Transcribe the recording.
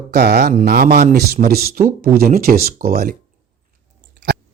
యొక్క నామాన్ని స్మరిస్తూ పూజను చేసుకోవాలి.